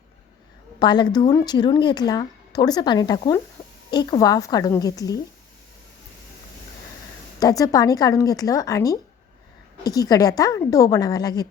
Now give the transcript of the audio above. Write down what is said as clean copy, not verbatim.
पालक धुवून चिरून घेतला, थोडंसं पाणी टाकून एक वाफ काढून घेतली, त्याचं पाणी काढून घेतलं आणि एकीकडे आता डो बनवायला घेतला.